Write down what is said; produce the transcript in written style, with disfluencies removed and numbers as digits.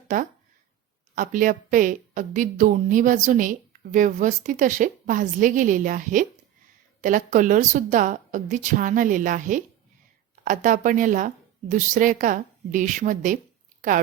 आपले अप्पे अगदी दोन्ही बाजूने व्यवस्थित असे भाजले गेलेले आहेत. त्याला कलरसुद्धा अगदी छान आलेला आहे. आता आपण याला दुसऱ्या एका डिशमध्ये काढू.